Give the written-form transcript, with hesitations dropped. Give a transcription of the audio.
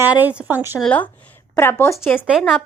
Marriage ఫంక్షన్లో propose చేస్తే నా.